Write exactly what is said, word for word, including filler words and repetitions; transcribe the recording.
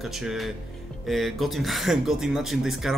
Така че е готин, готин начин да изкарам.